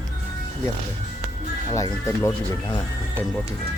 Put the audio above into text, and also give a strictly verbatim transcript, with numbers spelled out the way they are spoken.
เรียบเลย อะไรกันเต็มรถอยู่เลยนั่นน่ะเต็มรถอยู่เลย